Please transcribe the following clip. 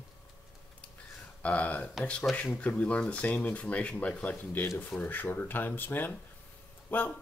Next question, could we learn the same information by collecting data for a shorter time span? Well,